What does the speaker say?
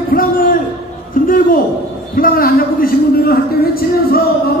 플랑을 흔들고 플랑을 안 잡고 계신 분들은 함께 외치면서.